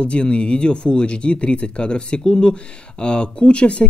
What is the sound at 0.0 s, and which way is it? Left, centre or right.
Speech, left.